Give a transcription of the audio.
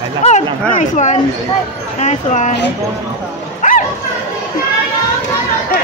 Oh, nice one. Nice one. Ah!